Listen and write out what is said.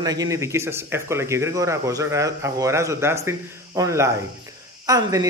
Να γίνει δική σας εύκολα και γρήγορα αγοράζοντάς την online. Αν δεν